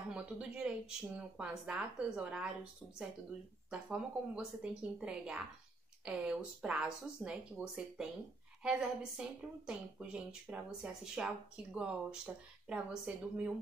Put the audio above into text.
Arruma tudo direitinho com as datas, horários, tudo certo, da forma como você tem que entregar os prazos, né, que você tem. Reserve sempre um tempo, gente, pra você assistir algo que gosta, pra você dormir um